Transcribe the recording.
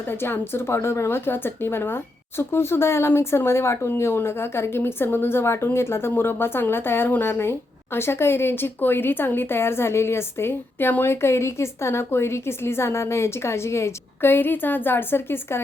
त्याची आमचूर पावडर बनवा किंवा चटणी बनवा. चुकूनसुद्धा याला मिक्सरमध्ये वाटून घेऊ नका, कारण की मिक्सरमधून जर वाटून घेतला तर मुरब्बा चांगला तयार होणार नाही. अशा कैरींची कोयरी चांगली तयार झालेली असते, त्यामुळे कैरी किसताना कोयरी किसली जाणार नाही याची काळजी घ्यायची. कैरीचा जाडसर किस करायचा.